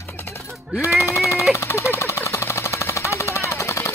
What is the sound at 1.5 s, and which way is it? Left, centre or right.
Jackhammer, left.